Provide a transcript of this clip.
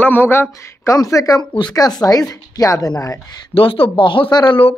होगा, कम से कम उसका साइज़ क्या देना है। दोस्तों बहुत सारा लोग।